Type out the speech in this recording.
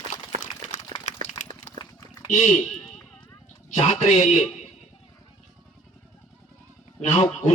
ಈ ಜಾತ್ರೆಯಲ್ಲಿ ನಾವು.